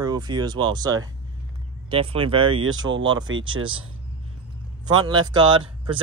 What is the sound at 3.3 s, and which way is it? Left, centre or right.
Speech, right.